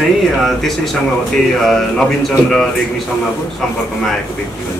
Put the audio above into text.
त्यसैसँग त्यही नवीन चन्द्र रेग्मीसँगको सम्पर्कमा आएको व्यक्ति।